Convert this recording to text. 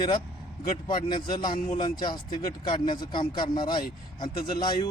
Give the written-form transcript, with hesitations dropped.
मंदिरात गट पाडण्याचं, लहान मुलांच्या हस्ते गट काढण्याचं काम करणार आहे आणि त्याचं लाईव्ह.